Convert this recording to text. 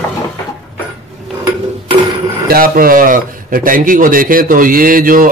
आप टंकी को देखें तो ये जो